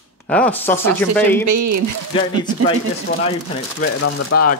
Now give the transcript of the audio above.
Oh, sausage and bean. Sausage and bean. You don't need to break this one open, it's written on the bag.